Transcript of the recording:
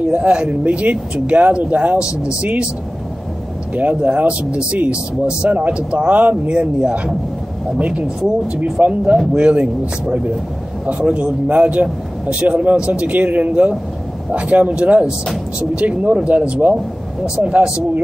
إلى أهل الميت, to gather the house of the deceased, gather the house of the deceased. وصنعة الطعام من النياحة, and making food to be from the wailing, which is prohibited. أخرجه ابن ماجه. الشيخ الإمام authenticated in the أحكام الجنائز. So we take note of that as well. Some passages we